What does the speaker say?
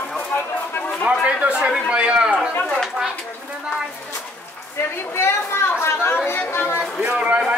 Ma keido seri paia. Io, rai.